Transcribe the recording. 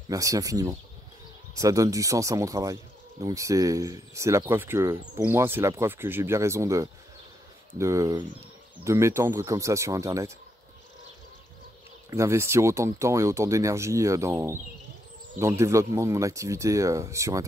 Merci infiniment. Ça donne du sens à mon travail. Donc c'est la preuve que, pour moi, c'est la preuve que j'ai bien raison de m'étendre comme ça sur Internet. D'investir autant de temps et autant d'énergie dans le développement de mon activité sur Internet.